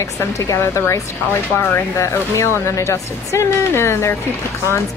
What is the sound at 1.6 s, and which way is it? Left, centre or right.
Speech, left.